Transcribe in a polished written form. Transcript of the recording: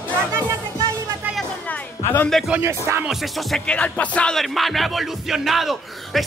Batallas de calle y batallas online. ¿A dónde coño estamos? Eso se queda al pasado, hermano, ha evolucionado.